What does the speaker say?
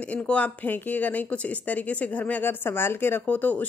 इनको आप फेंकिएगा नहीं, कुछ इस तरीके से घर में अगर संभाल के रखो तो।